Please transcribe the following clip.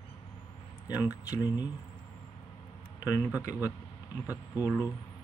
Yang kecil ini, dan ini pakai watt 40.